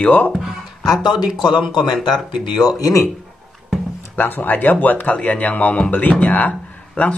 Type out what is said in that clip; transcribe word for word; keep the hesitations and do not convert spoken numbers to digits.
Atau di kolom komentar video ini. Langsung aja buat kalian yang mau membelinya, langsung.